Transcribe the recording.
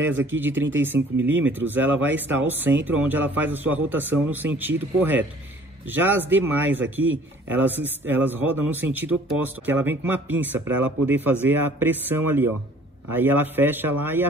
Essa aqui de 35 milímetros, ela vai estar ao centro, onde ela faz a sua rotação no sentido correto. Já as demais aqui, elas rodam no sentido oposto, que ela vem com uma pinça para ela poder fazer a pressão ali, ó. Aí ela fecha lá e